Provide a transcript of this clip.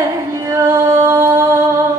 Geliyor.